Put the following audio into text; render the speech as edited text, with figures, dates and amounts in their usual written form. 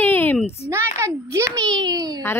James. Not a Jimmy.